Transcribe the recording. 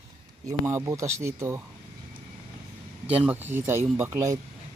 Yung mga butas dito, diyan makikita yung backlight.